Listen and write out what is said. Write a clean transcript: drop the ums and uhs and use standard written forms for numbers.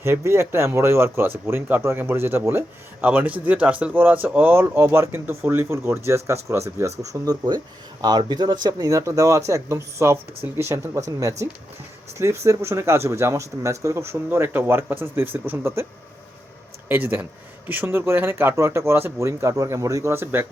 Heavy একটা embroidery work করা আছে, বোরিং কাট ওয়ার্ক এমব্রয়ডারি যেটা বলে। আবার নিচের দিকে টার্সেল করা আছে, অল ওভার কিন্তু fully full gorgeous কাজ করা আছে ভিউয়ার্স, খুব সুন্দর করে। আর ভিতরে হচ্ছে আপনি ইনারটা দেওয়া আছে, একদম সফট সিল্কি শ্যান্টন পাচ্ছেন ম্যাচিং। স্লিভসের পোর্শনে কাজ হবে, জামার সাথে ম্যাচ করে খুব সুন্দর একটা ওয়ার্ক পাচ্ছেন স্লিভসের পোর্শনটাতে। এই যে দেখেন কি সুন্দর করে এখানে কাটওয়ার্কটা করা আছে, boring cutwork embroidery করা আছে। ব্যাক।